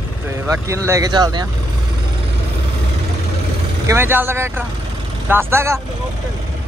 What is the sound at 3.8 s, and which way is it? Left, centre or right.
Speech, centre.